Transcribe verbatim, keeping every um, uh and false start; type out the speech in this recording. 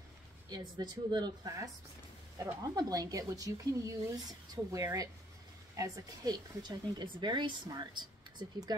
is the two little clasps that are on the blanket, which you can use to wear it as a cape, which I think is very smart. So if you've got